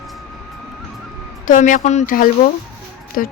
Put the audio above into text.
তো আমি এখন ঢালবো। তো।